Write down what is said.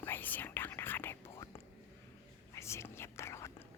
ไม่เสียงดังนะคะในโบสถ์ เสียงเงียบตลอด